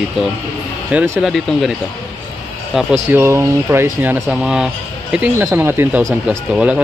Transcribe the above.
Dito. Meron sila ditong ganito. Tapos yung price niya nasa mga, I think nasa mga 10,000 plus to. Wala.